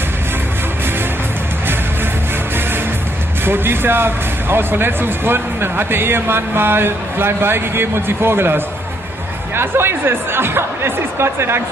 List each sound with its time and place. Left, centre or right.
3.4 s speech: right